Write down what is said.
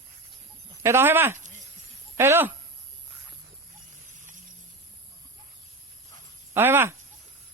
Hei, tao hei ma. Hei lo. Tao hei ma.